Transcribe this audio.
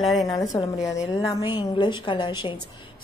என்னால் சொல்ல முடியாது, எல்லாமே English colour shades.